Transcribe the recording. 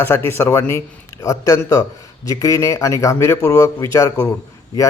यासाठी सर्वांनी अत्यंत जिकरीने आणि गांभीर्यपूर्वक विचार करून या.